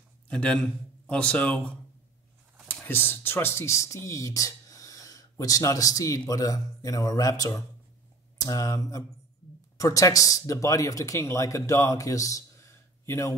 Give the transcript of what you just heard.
And then also his trusty steed, which is not a steed, but a, you know, a raptor, protects the body of the king like a dog is, you know,